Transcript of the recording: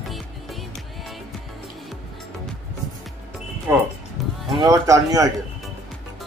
ও সঙ্গে আবার চাটনি আছে।